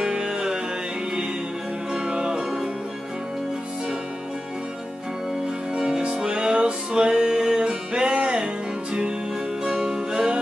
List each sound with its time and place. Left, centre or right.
0.0 s music: centre
1.9 s music: centre
5.8 s music: centre
9.6 s music: centre